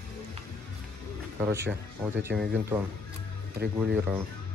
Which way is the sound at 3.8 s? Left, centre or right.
Centre.